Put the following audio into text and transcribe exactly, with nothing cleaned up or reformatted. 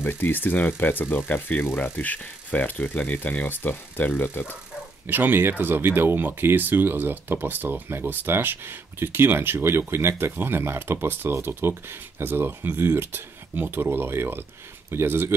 Egy tíz-tizenöt percet, de akár fél órát is fertőtleníteni azt a területet. És amiért ez a videó ma készül, az a tapasztalat megosztás, úgyhogy kíváncsi vagyok, hogy nektek van-e már tapasztalatotok ezzel a Würth motorolajjal. Ugye ez az.